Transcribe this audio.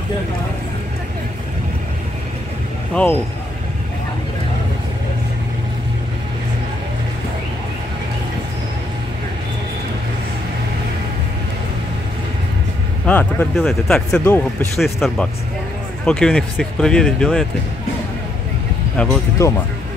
Оу. А, тепер білети. Так, це довго, пішли в Starbucks. Поки він їх всіх провірить білети. А вот і Тома.